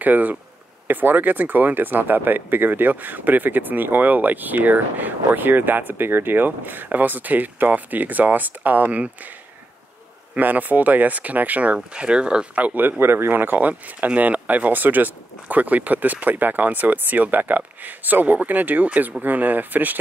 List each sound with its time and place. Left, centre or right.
0.0 s speech: right
10.3 s speech: right
12.5 s speech: right
13.0 s speech: right